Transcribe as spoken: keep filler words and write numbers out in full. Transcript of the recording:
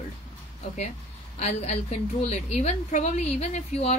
Okay, I'll, I'll control it. Even probably even if you are